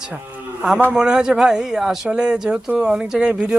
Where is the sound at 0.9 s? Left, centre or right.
Centre.